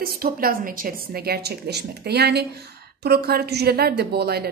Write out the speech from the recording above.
Sitoplazma içerisinde gerçekleşmekte. Yani prokaryot hücreler de bu olayları